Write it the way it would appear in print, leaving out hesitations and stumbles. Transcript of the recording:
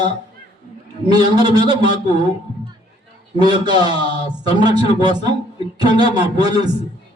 మీ అందరి మీద మాకు మీ యొక్క సంరక్షణ కోసం ముఖ్యంగా మా పోలీస్.